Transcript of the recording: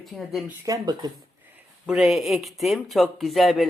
Petunia demişken bakın. Buraya ektim. Çok güzel böyle.